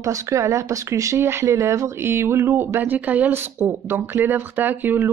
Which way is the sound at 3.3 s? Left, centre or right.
Right.